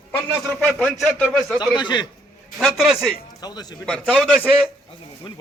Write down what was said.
50 रुपये, 75 रुपये, 1700, 1700, 1400. बरं, 1400.